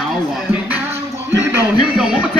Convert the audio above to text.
Now walk it. Here we go, here we go. One more time.